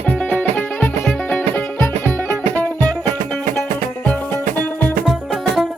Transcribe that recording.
(no speech)